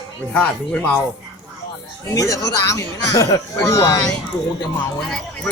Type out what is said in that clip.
ไม่ได้มึงไม่เมา มึงมีแต่โซดาเห็นไหมน่ะ ไม่ห่วง กูคงจะเมาเนี่ย